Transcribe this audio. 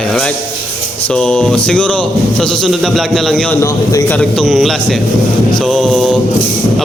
Alright? So, siguro sa susunod na vlog na lang yon, no? Ito yung karugtong last eh. So,